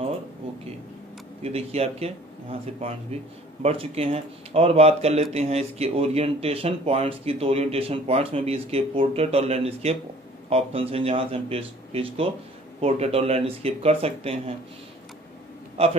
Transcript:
और ओके। ये देखिए आपके यहाँ से पॉइंट्स भी बढ़ चुके हैं। और बात कर लेते हैं इसके ओरिएंटेशन पॉइंट्स की। तो ओरिएंटेशन पॉइंट्स में भी इसके पोर्ट्रेट और लैंडस्केप ऑप्शन हैं, जहाँ से हम पेज को पोर्ट्रेट और लैंडस्केप कर सकते हैं। अब।